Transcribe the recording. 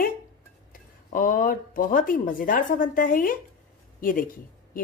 और बहुत ही मज़ेदार सा बनता है ये। ये देखिए, ये।